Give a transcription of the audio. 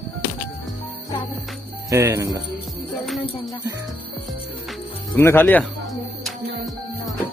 हे नंगा, तुमने खा लिया?